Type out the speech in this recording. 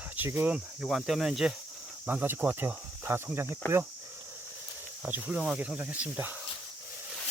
지금 이거 안 떼면 이제 망가질 것 같아요. 다 성장했고요. 아주 훌륭하게 성장했습니다.